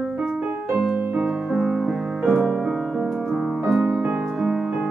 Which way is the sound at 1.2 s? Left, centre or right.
Centre.